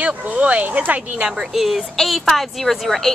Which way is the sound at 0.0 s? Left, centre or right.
Right.